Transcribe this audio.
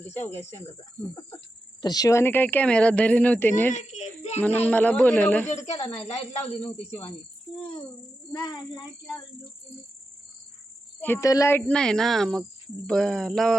शेवग्या शेंगाचा. तर शिवानी काय कॅमेरा धरी नव्हते नीट, म्हणून मला बोलवलं. उजेड केला नाही, लाईट लावली नव्हती शिवानी. बाहेर लाईट लावली. इथं लाईट नाही ना, मग लावा.